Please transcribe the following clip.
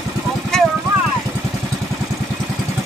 Okay, alright.